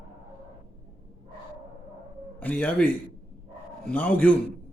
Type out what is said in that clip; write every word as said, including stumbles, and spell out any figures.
आणि यावेळी नाव घेऊन.